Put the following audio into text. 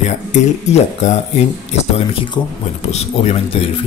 El y acá en Estado de México, bueno, pues obviamente Delfín.